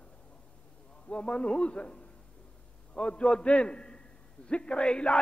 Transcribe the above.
वो मनहूस है। और जो दिन जिक्र इलाही।